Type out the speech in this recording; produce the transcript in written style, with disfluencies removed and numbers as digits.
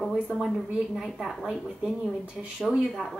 Always the one to reignite that light within you and to show you that light.